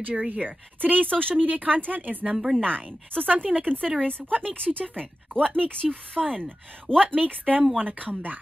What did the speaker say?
Jerry here. Today's social media content is number 9. So something to consider is what makes you different? What makes you fun? What makes them want to come back?